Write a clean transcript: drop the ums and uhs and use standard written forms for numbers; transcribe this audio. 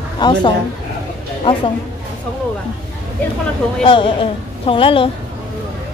เอาสอง เอาสอง 2 โลป่ะ เอ็นคนละถุง เออ เออ เออ ถุงละโล